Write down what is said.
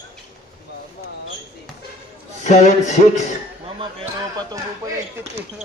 7-6. Mama, pero patubo pa yung titi.